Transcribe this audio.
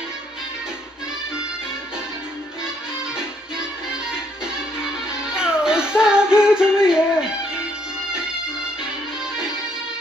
Oh, so good to me, yeah.